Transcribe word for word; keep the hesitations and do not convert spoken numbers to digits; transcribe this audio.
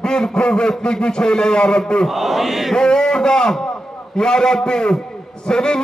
Bir kuvvetli güç eyle ya Rabbi. Amin. Bu uğurda ya Rabbi senin